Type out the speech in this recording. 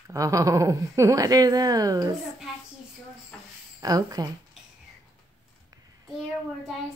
Oh, what are those? Those are Pachysaurus. Okay. There were dinosaurs.